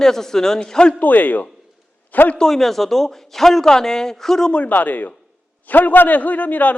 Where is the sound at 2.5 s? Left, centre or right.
Centre.